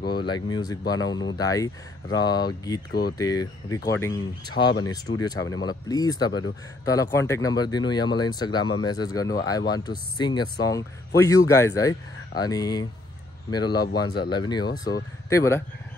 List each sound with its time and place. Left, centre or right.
0.2 s speech: centre
2.9 s speech: left
3.2 s speech: centre